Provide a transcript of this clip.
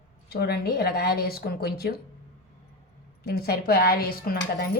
చూడండి, ఇలాగ ఆయిల్ వేసుకుని కొంచెం దీనికి సరిపోయే ఆయిల్ వేసుకున్నాం కదండి.